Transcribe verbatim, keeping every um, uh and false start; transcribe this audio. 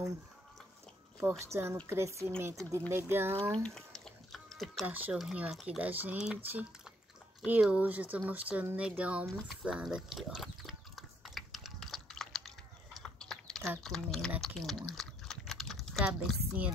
Postando o crescimento de Negão, o cachorrinho aqui da gente. E hoje eu tô mostrando o Negão almoçando aqui, ó. Tá comendo aqui uma cabecinha.